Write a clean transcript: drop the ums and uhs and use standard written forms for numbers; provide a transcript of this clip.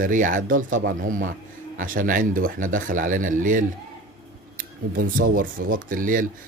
سريعة. دول طبعا هم عشان عندي وإحنا دخل علينا الليل وبنصور في وقت الليل.